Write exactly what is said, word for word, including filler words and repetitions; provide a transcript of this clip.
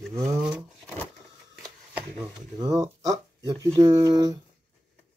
Démarre. Démarre, démarre. Ah, il n'y a plus de...